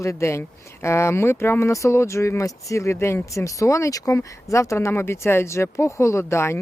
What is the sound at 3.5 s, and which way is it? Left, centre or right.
Speech, left.